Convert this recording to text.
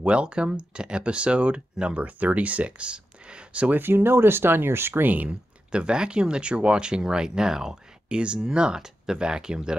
Welcome to episode number 36. So if you noticed on your screen, the vacuum that you're watching right now is not the vacuum that